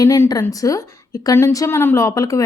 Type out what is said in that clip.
Main entrance ఇక్కడ నుంచే మనం లోపలికి.